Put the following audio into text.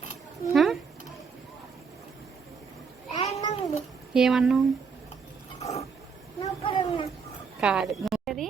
ఆ? ఏమన్నావు? కాదు అది.